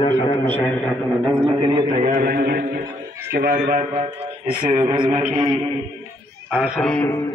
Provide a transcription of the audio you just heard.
खातून शाहिद खातून नज़्म के लिए तैयार रहेंगे। इसके बाद इस बज़्म की आखिरी।